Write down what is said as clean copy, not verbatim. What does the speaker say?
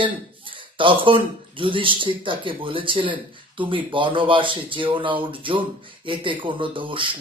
তখন যুধিষ্ঠির তাকে বলেছিলেন, তুমি বনবাসে যেও না অর্জুন, এতে কোনো দোষ।